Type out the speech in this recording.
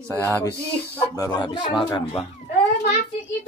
Saya baru habis makan, Bang. Masih.